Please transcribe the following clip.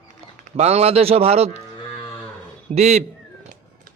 বাংলাদেশ ও ভারত দ্বীপ।